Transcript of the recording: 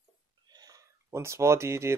Und zwar die